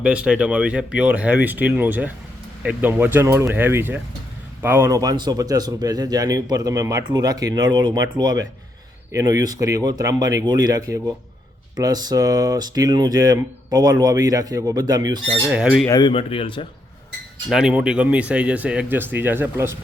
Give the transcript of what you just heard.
Best item આવી છે. Pure heavy સ્ટીલનું છે, એકદમ વજનવાળું હેવી છે. પાવાનો 550 રૂપિયા છે. જે આની ઉપર તમે માટલું રાખી, નળવાળું માટલું આવે એનો યુઝ કરી શકો, ત્રાંબાની ગોળી રાખી શકો, પ્લસ સ્ટીલનું જે પવાલું આવે એ રાખી શકો. બધામાં યુઝ થશે. Heavy heavy material છે. નાની મોટી ગમે સાઈઝ હશે, એડજસ્ટ થઈ જશે. પ્લસ.